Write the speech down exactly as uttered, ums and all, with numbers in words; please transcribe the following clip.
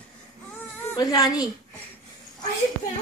Where's Annie? I.